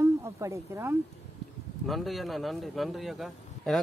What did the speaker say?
ஒப்படைக்கிறோம். நன்றி அண்ணா, நன்றி நன்றி அக்கா.